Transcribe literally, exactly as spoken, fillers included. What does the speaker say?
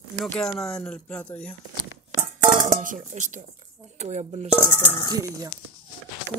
No queda nada en el plato ya. Bueno, solo esto que voy a ponérselo por aquí y ya.